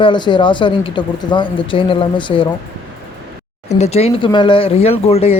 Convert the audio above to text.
வேலை செய்கிற ஆசாரிங்கிட்ட கொடுத்து தான் இந்த செயின் எல்லாமே செய்கிறோம். இந்த செயினுக்கு மேலே ரியல் கோல்டே.